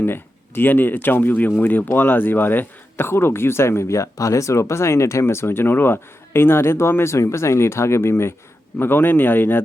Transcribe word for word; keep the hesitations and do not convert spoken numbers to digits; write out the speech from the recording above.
ဒီကနေအကြောင်းပြုပြီးငွေတွေပွားလာစေပါတယ်တခုတော့ဂရုစိုက်မယ်ဗျ။ဘာလဲဆိုတော့ပိုက်ဆံအိတ်နဲ့ထည့်မယ်ဆိုရင်ကျွန်တော်တို့ကအိမ်သာထဲသွားမယ်ဆိုရင်ပိုက်ဆံအိတ်လေးထားခဲ့ပေးမယ်မကောင်းတဲ့နေရာတွေနဲ့။